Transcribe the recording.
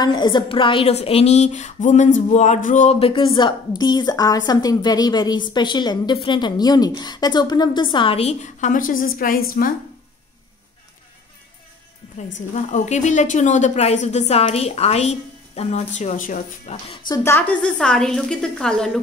Is a pride of any woman's wardrobe because these are something very, very special and different and unique. Let's open up the saree. How much is this priced, ma? Price ilva? Okay, we'll let you know the price of the saree. I'm not sure. So that is the saree. Look at the color. Look.